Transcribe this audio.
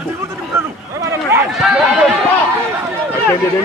Akende.